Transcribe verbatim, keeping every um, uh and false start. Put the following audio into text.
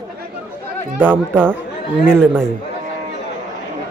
দামটা মেলে নাই।